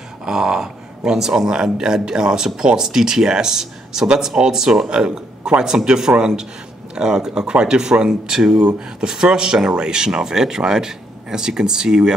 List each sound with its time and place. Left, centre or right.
0.2 s speech: centre